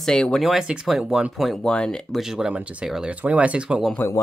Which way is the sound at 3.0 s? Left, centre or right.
Right.